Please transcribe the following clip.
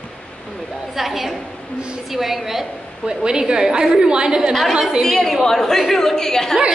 Oh my god. Is that him? Is he wearing red? Wait, where'd he go? I rewinded and I can't see anyone. What are you looking at? No,